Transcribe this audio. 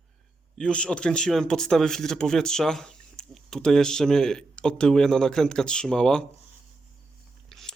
Już odkręciłem podstawę filtra powietrza. Tutaj jeszcze mnie od tyłu jedna nakrętka trzymała.